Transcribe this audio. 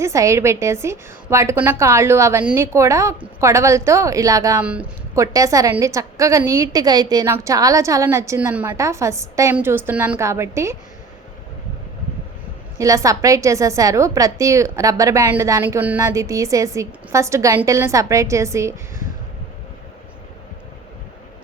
Side పెట్టేసి వాటికున్న కాళ్ళు అవన్నీ కూడా కొడవలతో ఇలాగా కొట్టేశారండి. చక్కగా నీట్గా అయితే నాకు చాలా చాలా నచ్చిందనమాట. ఫస్ట్ టైం చూస్తున్నాను కాబట్టి ఇలా సపరేట్ చేసేసారు. ప్రతి రబ్బర్ బ్యాండ్ దానికి ఉన్నది తీసేసి ఫస్ట్ గంటెలను సపరేట్ చేసి.